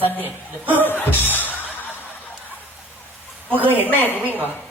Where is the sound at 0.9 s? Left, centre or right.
Left.